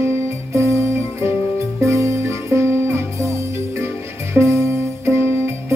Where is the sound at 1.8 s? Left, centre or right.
Right.